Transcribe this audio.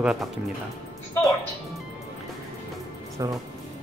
바뀝니다. 그래서